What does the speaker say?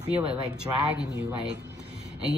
Feel it like dragging you, like, and